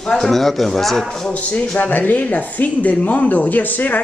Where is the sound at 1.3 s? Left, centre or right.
Left.